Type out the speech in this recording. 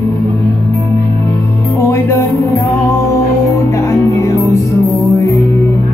Ôi đớn đau đã nhiều rồi.